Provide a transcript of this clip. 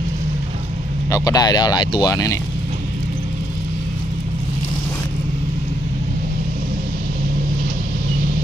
เราก็ได้แล้วหลายตัวนะเนี่ย